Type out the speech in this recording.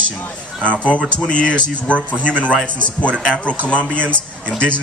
For over 20 years, he's worked for human rights and supported Afro-Colombians, indigenous.